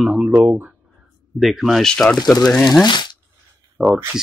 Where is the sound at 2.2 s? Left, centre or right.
Centre.